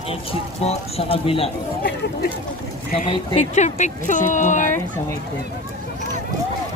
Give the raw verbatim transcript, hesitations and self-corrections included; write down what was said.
Exit po sa kabila. Sa may tent. Picture, picture. Exit po natin sa may tent.